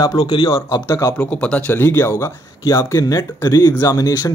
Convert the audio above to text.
आप लोग के लिए, और अब तक आप लोग को पता चल ही गया होगा कि आपके नेट री एग्जामिनेशन।